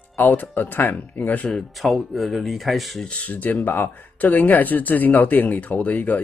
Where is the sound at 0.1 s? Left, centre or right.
Left.